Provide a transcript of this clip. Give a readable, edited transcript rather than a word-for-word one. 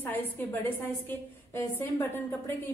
Size के, बड़े size के सेम बटन कपड़े के।